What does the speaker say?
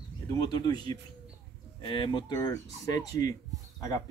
É do motor do Jeep. É motor 7 HP.